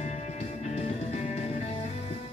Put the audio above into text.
(no speech)